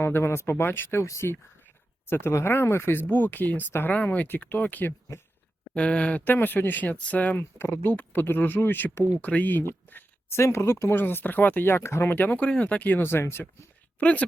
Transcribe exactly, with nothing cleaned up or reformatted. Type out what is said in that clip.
Де ви нас побачите всі. Це телеграми, фейсбуки, інстаграми, тіктоки. Е, Тема сьогоднішня — це продукт "Подорожуючи по Україні". Цим продуктом можна застрахувати як громадян України, так і іноземців. Принцип.